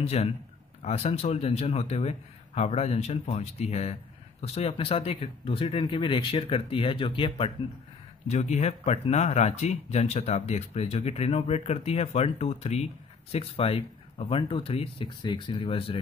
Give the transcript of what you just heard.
Junction, Asansol junction होते हुए Howrah junction पहुंचती है। दोस्तों ये अपने साथ एक दूसरी ट्रेन की भी रेक शेयर करती है जो कि है पटना रांची जनशताब्दी एक्सप्रेस, जो कि ट्रेन ऑपरेट करती है 12365 और 12366 इन रिवर्स।